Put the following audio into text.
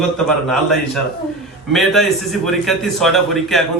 করতে পারে না, আল্লাহ ইশারা। মেয়েটা এসএসসি পরীক্ষার্থী, 6টা পরীক্ষা এখন।